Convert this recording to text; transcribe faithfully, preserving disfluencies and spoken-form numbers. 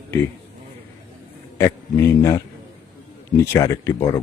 একটি এক মিনার, নিচে আরেকটি বড়।